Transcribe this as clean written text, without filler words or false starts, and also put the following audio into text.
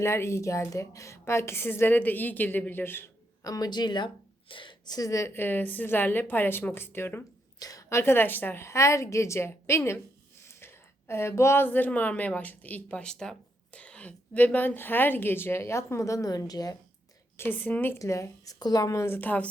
Neler iyi geldi. Belki sizlere de iyi gelebilir amacıyla sizlerle paylaşmak istiyorum. Arkadaşlar, her gece benim boğazlarım ağrımaya başladı ilk başta. Ve ben her gece yatmadan önce kesinlikle kullanmanızı tavsiye